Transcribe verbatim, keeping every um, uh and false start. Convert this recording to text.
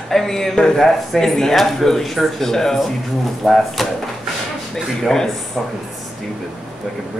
I mean, That same night it's the F you go to Churchill release, so. to see Drool's last set. If you Thank you, don't, you're Chris. fucking stupid. Like a